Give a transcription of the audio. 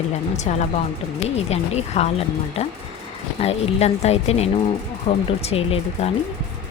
వెళ్ళాను, చాలా బాగుంటుంది. ఇది అండి హాల్ అనమాట. ఇల్లంతా అయితే నేను హోమ్ టూర్ చేయలేదు, కానీ.